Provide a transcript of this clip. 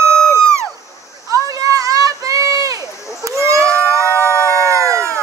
Oh yeah, Abby!